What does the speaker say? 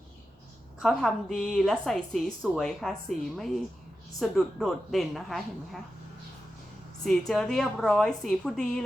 เขาทำดีและใส่สีสวยค่ะ สีไม่สะดุดโดดเด่นนะคะ เห็นไหมคะ สีจะเรียบร้อยสีผู้ดี